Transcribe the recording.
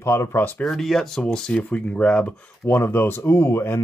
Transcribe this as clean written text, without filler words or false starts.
Pot of Prosperity yet, so we'll see if we can grab one of those. Ooh, and